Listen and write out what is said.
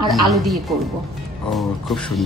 আর আলু দিয়ে করব। ও খুব সুন্দর।